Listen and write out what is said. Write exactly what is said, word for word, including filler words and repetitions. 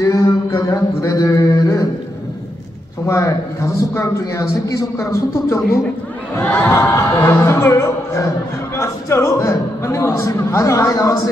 지금까지 한 무대들은 정말 이 다섯 손가락 중에 한 새끼 손가락 손톱 정도? 무슨 거예요? 네. 아, 진짜로? 네. 맞는 것 같습니다. 아직 많이 남았어요.